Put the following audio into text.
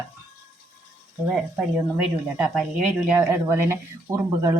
പല്ലിയൊന്നും വരില്ല കേട്ടോ. പല്ലി വരില്ല. അതുപോലെ തന്നെ ഉറുമ്പുകൾ.